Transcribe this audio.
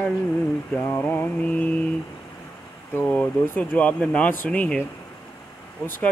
करमी। तो दोस्तों, जो आपने नात सुनी है उसका।